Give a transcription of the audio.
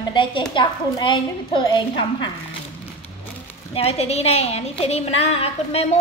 មិនដែលចេះចោះខ្លួនឯង វាធ្វើឯងហំហាយនេះឲ្យទេនេះណែនេះទេនេះម្ដងអរគុណម៉ែ។